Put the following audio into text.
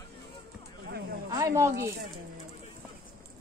Aj, Mogi!